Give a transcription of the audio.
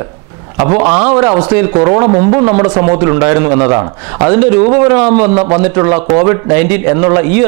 അപ്പോൾ ആ ഒരു അവസ്ഥയിൽ കൊറോണ മുമ്പും നമ്മുടെ സമൂഹത്തിൽ ഉണ്ടായിരുന്നു എന്നതാണ്. അതിന്റെ രൂപപരിണാമം വന്നിട്ടുള്ള COVID-19 എന്നുള്ള ഈ